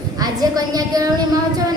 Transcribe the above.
આજે કન્યા કેળવણી મહોત્સવ.